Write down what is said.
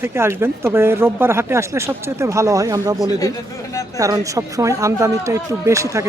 থেকে আসবেন, তবে রোববার হাটে আসলে সবচেয়ে ভালো হয় আমরা বলে দিই, কারণ সবসময় আমদানিটা একটু বেশি থাকে।